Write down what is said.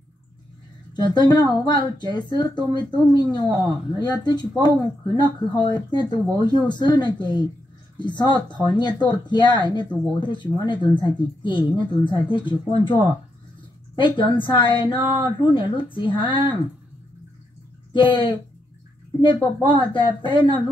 Tseem tuaj nyob hauv vaj hauv tsev xwb, tu me tub me nyuam los yog twb tsis paub khwv noj khwv haus, nej tus vauv yug xwb no ces tsis txhob thov nyiaj tuaj thiab, nej tus vauv thiaj tsis muab nej tus ntxhais cem cem, nej tus ntxhais thiaj tsis quaj ntsuag. Peb cov ntxhais no hlub niam hlub txiv heev. Ces nej puas paub hais tias peb no hlub